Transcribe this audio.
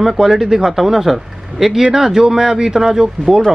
मैं क्वालिटी दिखाता हूँ ना सर, एक ये ना जो मैं अभी इतना जो बोल रहा हूँ।